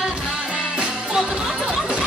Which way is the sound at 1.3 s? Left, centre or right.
Centre.